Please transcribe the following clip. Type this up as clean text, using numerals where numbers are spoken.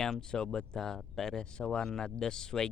કેમ છો બધા? અત્યારે સવારના 10 વાગ્યા.